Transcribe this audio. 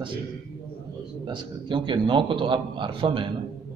10 क्योंकि 9 को तो आप अरफा में है ना।